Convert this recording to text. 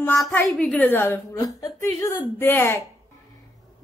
মাথাই বিগড়ে যাবে পুরো, তুই শুধু দেখ।